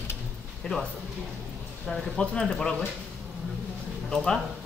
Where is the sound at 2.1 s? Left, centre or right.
Centre.